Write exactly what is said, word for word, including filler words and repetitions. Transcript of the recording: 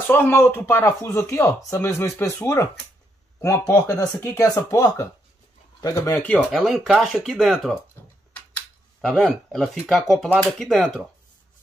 Só arrumar outro parafuso aqui, ó, essa mesma espessura, com uma porca dessa aqui, que é essa porca, pega bem aqui, ó, ela encaixa aqui dentro, ó. Tá vendo? Ela fica acoplada aqui dentro, ó.